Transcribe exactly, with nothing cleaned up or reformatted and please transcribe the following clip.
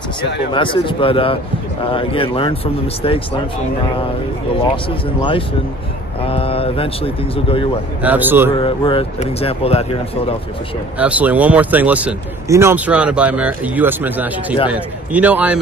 It's a simple message, but uh, uh, again, learn from the mistakes, learn from uh, the losses in life, and uh, eventually things will go your way. Absolutely. We're, we're an example of that here in Philadelphia for sure. Absolutely. And one more thing, listen, you know I'm surrounded by Amer- U S men's national team Yeah. fans. You know I'm